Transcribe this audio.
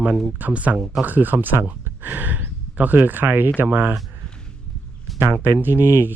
มันคำสั่งก็คือคำสั่ง ก็คือใครที่จะมากางเต็นท์ที่นี่